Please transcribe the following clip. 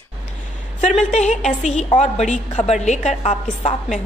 फिर मिलते हैं ऐसी ही और बड़ी खबर लेकर आपके साथ। मैं।